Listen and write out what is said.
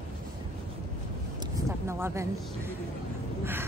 7-Eleven.